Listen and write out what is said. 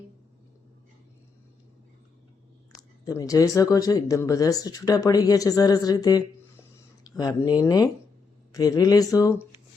તમે જોઈ શકો છો, એકદમ બધા છૂટા પડી ગયા છે સરસ રીતે. હવે આપણે એને ફેરવી લઈશું.